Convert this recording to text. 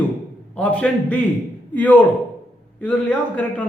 Option D 7. ಇದರಲ್ಲಿ ಯಾವ್ದು correct?